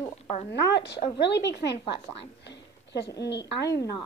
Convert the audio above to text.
are not a really big fan of flat slime, because I'm not.